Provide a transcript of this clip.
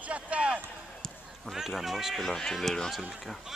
Ulla Gröndahl spelar till Yrjön Silka.